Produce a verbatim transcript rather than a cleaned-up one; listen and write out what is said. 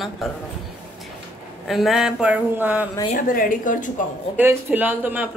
मैं पढ़ूंगा, मैं यहाँ पे रेडी कर चुका हूँ। ओके, फिलहाल तो मैं।